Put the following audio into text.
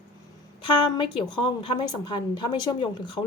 ถ้าไม่เกี่ยวข้อง ถ้าไม่สัมพันธ์ ถ้าไม่เชื่อมโยงถึงเขา